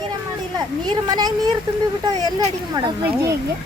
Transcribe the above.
ಮಾಡಿಲ್ಲ. ನೀರು ಮನ್ಯಾಗ ನೀರು ತುಂಬಿ ಬಿಟ್ಟವು, ಎಲ್ಲಿ ಅಡಿಗೆ ಮಾಡೋದು ನಾವು?